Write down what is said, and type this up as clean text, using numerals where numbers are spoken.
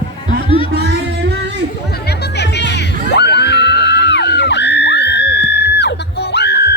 คุณไปเลย บักโอว่าบัก